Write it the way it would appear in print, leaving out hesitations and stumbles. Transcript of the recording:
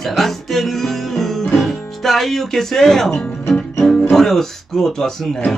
探してる。期待を消せよ。俺を救おうとはすんなよ。